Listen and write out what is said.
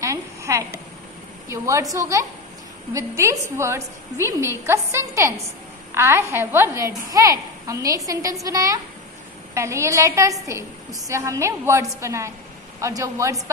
And hat, ये words हो गए। With these words we make a sentence. I have a red hat. हमने एक सेंटेंस बनाया। पहले ये लेटर्स थे, उससे हमने वर्ड्स बनाए, और जब वर्ड्स